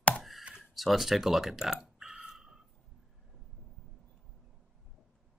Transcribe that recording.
So let's take a look at that.